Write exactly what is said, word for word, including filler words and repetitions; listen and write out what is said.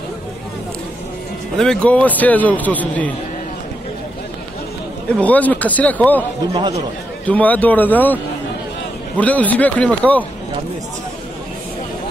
Нами гова се ҳазор гуфтосудин. Э буғоз ми қасира ко? Ду маҳа дорад. Ду маҳа дорад, а? Бурда узи мекунем ако? Гап нест.